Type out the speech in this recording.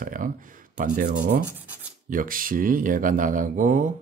반대로 역시 얘가 나가고.